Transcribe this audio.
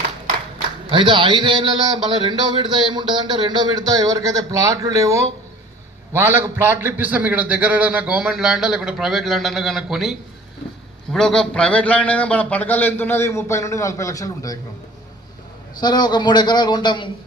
అయితే 5 ఏళ్ళలో మళ్ళీ రెండో విడత ఏముంటుందంటే, రెండో విడత ఎవరికైతే ప్లాట్లు లేవో వాళ్ళకు ప్లాట్లు ఇప్పిస్తాం. ఇక్కడ దగ్గర ఏదైనా గవర్నమెంట్ ల్యాండ్ లేకుంటే ప్రైవేట్ ల్యాండ్ అయినా కనుక కొని, ఇప్పుడు ఒక ప్రైవేట్ ల్యాండ్ అయినా మన పడకలు ఎంత ఉన్నది, 30 నుండి 40 లక్షలు ఉంటుంది ఎకరం. సరే, ఒక 3 ఎకరాలు కొంటాము.